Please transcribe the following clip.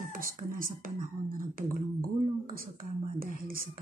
Tapos ka na sa panahon na nagpagulong-gulong ka sa kama dahil sa